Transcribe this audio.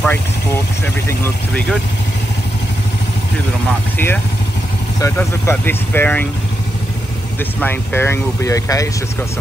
Brakes, forks, everything looks to be good. Two little marks here. So it does look like this fairing, this main fairing will be okay. It's just got some